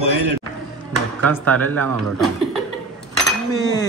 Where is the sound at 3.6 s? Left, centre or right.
Centre.